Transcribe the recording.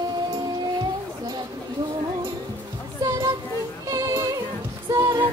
Szeretni jól, szeretni él, szeretni.